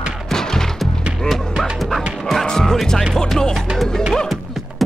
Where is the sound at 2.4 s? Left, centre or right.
Centre.